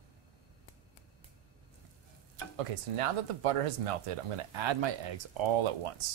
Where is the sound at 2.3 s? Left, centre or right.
Right.